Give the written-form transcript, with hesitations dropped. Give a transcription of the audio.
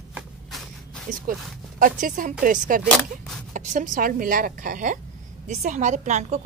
इसको अच्छे से हम प्रेस कर देंगे। एप्सम सॉल्ट मिला रखा है जिससे हमारे प्लांट को।